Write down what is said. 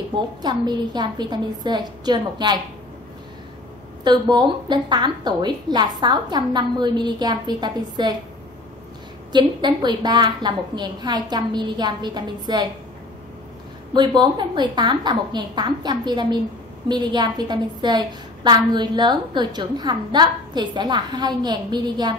400 mg vitamin C trên một ngày. Từ 4 đến 8 tuổi là 650 mg vitamin C. 9 đến 13 là 1.200 mg vitamin C. 14 đến 18 là 1.800 mg vitamin C và người lớn, người trưởng thành đó thì sẽ là 2.000 mg.